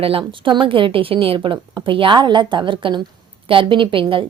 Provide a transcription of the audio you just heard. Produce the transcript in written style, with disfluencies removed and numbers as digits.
Stomach irritation ஏற்படும். அப்போ யாரெல்லாம் தவிர்க்கணும்? கர்ப்பிணி பெண்கள்,